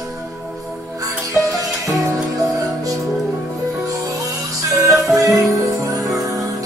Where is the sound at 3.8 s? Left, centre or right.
Right.